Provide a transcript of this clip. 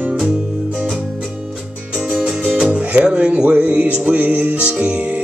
Hemingway's whiskey.